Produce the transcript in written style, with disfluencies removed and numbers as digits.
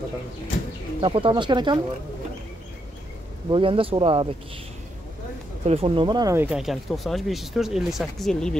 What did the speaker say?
Kapot almashgan ekanmi? Bo'lganda so'rardik. Telefon nomeri ana ekan ekan: 93 504 58 55.